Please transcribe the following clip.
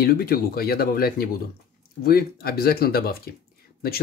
Не любите лука, я добавлять не буду. Вы обязательно добавьте.